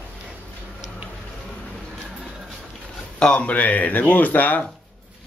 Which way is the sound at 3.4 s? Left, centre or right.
Left.